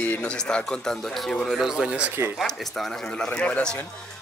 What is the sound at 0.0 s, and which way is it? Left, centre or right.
A man's voice, centre.